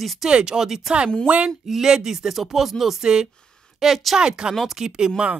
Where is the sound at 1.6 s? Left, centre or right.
Centre.